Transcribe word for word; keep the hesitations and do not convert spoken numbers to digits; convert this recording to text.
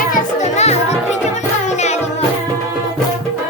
असतो ना, ऋत्वीची पण मम्मी नाही आली मग.